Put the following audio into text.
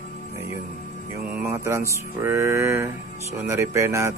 Ayun, yung mga transfer, so na-repair natin.